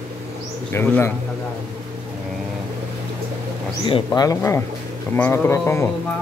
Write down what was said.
Ganun lang. Gusto ko siyang alagaan. Oh. Sige, paalam ka sa mga tropa mo. Mga